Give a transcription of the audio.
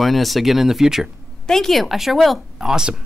Join us again in the future. Thank you. I sure will. Awesome.